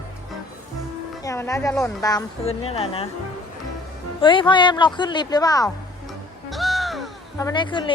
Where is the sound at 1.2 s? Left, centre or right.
Centre.